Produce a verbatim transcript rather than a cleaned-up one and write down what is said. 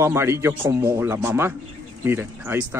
Amarillo como la mamá. Miren, ahí está.